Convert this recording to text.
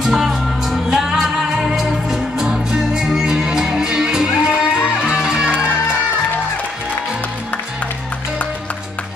Life.